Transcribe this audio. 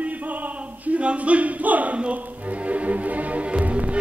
Va girando intorno.